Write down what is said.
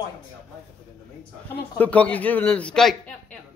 Come on, Look, Cocky's doing an escape. Yep.